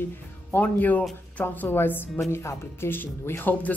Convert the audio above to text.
on your TransferWise Money application. We hope this